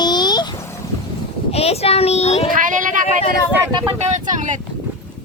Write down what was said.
ए श्रावणी. खायला दाखवायचं. वाटा पण तेवढे चांगले आहेत.